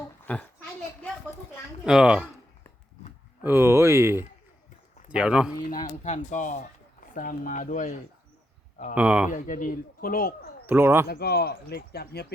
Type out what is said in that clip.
ใช้เหล็กเยอะกว่าทุกหลังที่ เออ เอ้ย เจ๋วเนาะ นี้นะทุกท่านก็สร้างมาด้วย ผู้ใหญ่ใจดีทั่วโลก ทั่วโลกเนาะ แล้วก็เหล็กจากเฮีย